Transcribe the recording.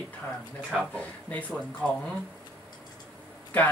ทางนะครับ ครับผม ในส่วนของ การ